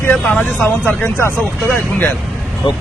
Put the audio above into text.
या तानाजी सावंत सारख्यांचं असं वक्तव्य ऐकून घ्यायला.